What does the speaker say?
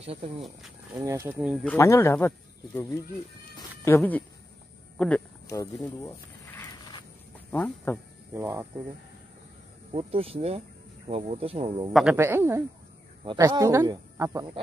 Nyeset minggir. Manyul dapat 3 biji. 3 biji. Gede. Kayak gini 2. Mantap. Kilo atuh deh. Putus dia. Nggak putus mah belum. Pakai PE nggak? Testing kan? Dia. Apa?